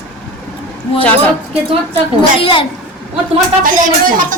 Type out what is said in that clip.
চাটা। কে তোমার চা কই? ও তোমার কাপ।